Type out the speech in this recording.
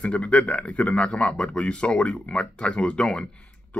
Could have did that. He could have knocked him out. But you saw what Mike Tyson was doing to